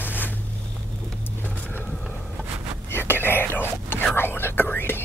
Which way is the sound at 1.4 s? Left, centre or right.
Left.